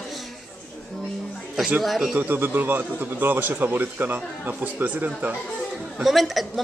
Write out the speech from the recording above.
Takže to by byla vaše favoritka na post prezidenta?